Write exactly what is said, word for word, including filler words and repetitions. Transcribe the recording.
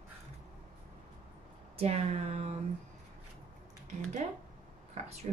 down, and across.